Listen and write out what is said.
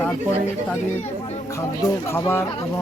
তারপরে তাদের খাদ্য খাবার এবং।